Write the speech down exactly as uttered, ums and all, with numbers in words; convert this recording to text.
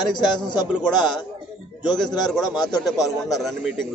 స్థానిక శాసనసభ్యులు కూడా జోగేశ్వరరావు కూడా మాతోటే పాల్గొంటున్నారు రన్ మీటింగ్.